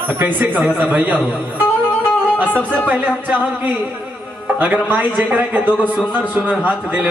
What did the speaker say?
कैसे कहता भैया हो। और सबसे पहले हम चाहब कि अगर माई जेकरा के दोगो सुंदर सुंदर हाथ देले।